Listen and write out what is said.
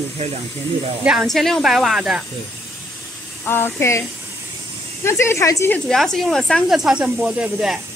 开2600瓦。 2600瓦的。对。 OK，那这台机器主要是用了3个超声波，对不对？